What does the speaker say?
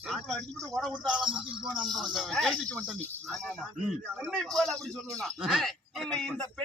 அடிச்சுட்டு ஓட விட்டு ஆள முடிச்சுட்டு போன அந்த கேள்விக்கு வந்துட்ட நீ. உன்னை போல அப்படி சொல்லுனா இந்த.